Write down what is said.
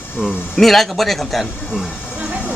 อืม มีหลายก็บ่ได้ครับอาจารย์ อืม